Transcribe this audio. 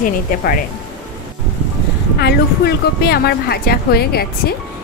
নিতে পারেন। আলু ফুলকপি আমার ভাজা হয়ে গেছে।